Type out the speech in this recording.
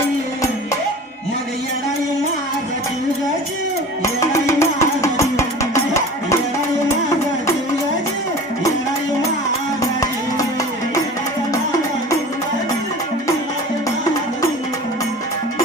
मग येडाई माझा जीव ग जीव, येडाई माझा जीव, येडाई माझा जीव ग जीव, येडाई माझा जीव.